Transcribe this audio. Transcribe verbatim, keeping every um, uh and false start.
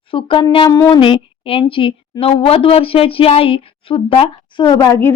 सुकन्या मोने यांची नव्वद वर्षाची आई सुद्धा सहभागी.